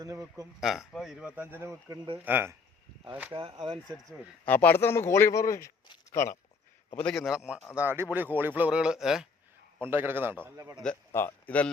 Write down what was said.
വിൽക്കും, ഇപ്പൊ 25-ന് വിൽക്കുന്നുണ്ട്. അതൊക്കെ അതനുസരിച്ച് വരും. അപ്പോൾ അടുത്ത നമുക്ക് കോളിഫ്ലവർ കാണാം. അപ്പോഴത്തേക്ക് അത് അടിപൊളി കോളിഫ്ലവറുകൾ ഉണ്ടാക്കി കിടക്കുന്നുണ്ടോ? ഇത് ഇതെല്ലാം.